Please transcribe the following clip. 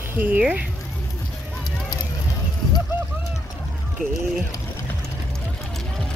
Here. Okay.